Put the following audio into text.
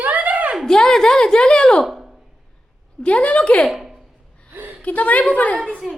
দেয়ালে দেয়ালে দেয়ালে এলো, দেয়ালে এলো কে? কিন্তু আমার এই মোবাইলে।